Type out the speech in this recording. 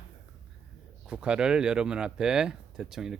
국화를 여러분 앞에 대충 이렇게.